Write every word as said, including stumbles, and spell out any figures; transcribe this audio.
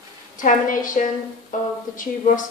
Termination of the tuberosity.